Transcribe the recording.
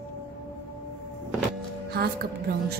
Half cup brown.